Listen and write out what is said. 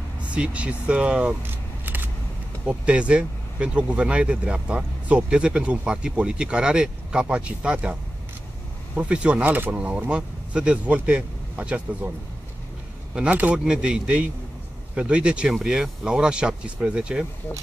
Și să opteze pentru o guvernare de dreapta, să opteze pentru un partid politic care are capacitatea profesională până la urmă să dezvolte această zonă. În altă ordine de idei, pe 2 decembrie, la ora 17,